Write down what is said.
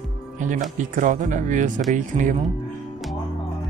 ហើយយើងដាក់ពីរគ្រាប់ទៅដាក់វាសេរីគ្នាមក។